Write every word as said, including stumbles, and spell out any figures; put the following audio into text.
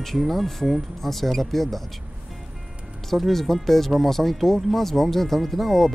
Lá no fundo, a Serra da Piedade. O pessoal de vez em quando pede para mostrar o entorno, mas vamos entrando aqui na obra.